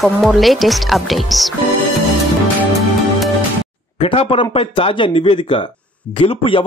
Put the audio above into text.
For more latest updates. పిఠాపురంపై తాజా నివేదిక. గెలుపు.